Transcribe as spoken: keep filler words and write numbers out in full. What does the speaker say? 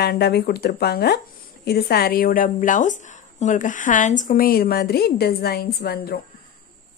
கிராண்டாகவே கொடுத்துருப்பாங்க. இது சாரியோட பிளவுஸ். உங்களுக்கு ஹேண்ட்ஸ்க்குமே இது மாதிரி டிசைன்ஸ் வந்துடும்.